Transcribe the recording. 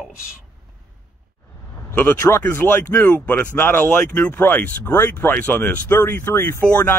So the truck is like new, but it's not a like new price. Great price on this, $33,499.